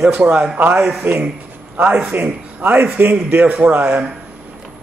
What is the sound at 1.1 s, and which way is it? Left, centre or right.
A man's voice, right.